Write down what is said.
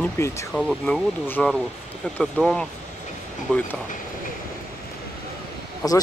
Не пейте холодную воду в жару. Это дом быта. А зачем?